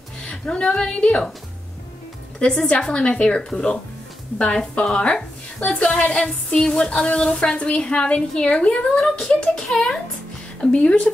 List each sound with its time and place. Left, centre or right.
0.2 s a woman's voice: centre
2.3 s a woman's voice: centre
10.6 s a woman's voice: left